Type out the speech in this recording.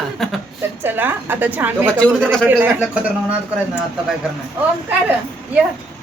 तर चला आता छान makeup वगैरे केलाय. खतरनाक नाद करायचं नाही आता, काय करणार? ओमकार ये.